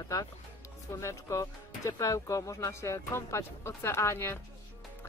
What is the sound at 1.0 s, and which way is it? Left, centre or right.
Speech, left.